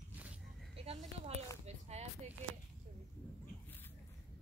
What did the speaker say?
এখান থেকেও ভালো আসবে, ছায়া থেকে ছবি।